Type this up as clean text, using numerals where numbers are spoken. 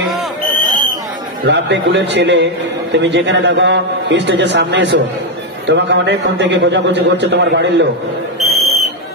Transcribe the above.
রাব্বিকুলের ছেলে, তুমি যেখানে থাকো স্টেজের সামনে এসো। তোমাকে অনেকক্ষণ থেকে খোঁজাখুঁজি করছে তোমার বাড়ির লোক।